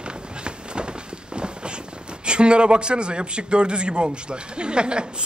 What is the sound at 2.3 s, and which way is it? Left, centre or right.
A man's voice, right.